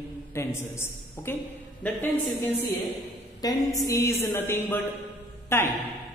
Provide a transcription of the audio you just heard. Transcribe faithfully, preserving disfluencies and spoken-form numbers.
Tenses. Okay, the tense you can see, tense is nothing but time.